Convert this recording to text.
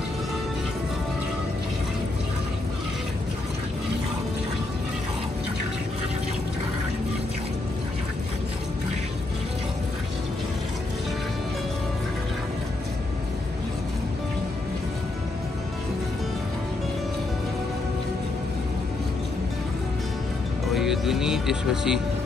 अब यो दुनी त्यसपछि।